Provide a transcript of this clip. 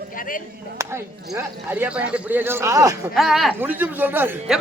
ஐயோ, அரியா பையன் இப்படியே சொல்றான். முடிச்சு சொல்றாரு.